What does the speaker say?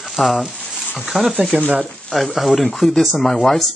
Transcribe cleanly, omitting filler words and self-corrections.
I'm kind of thinking that I would include this in my wife's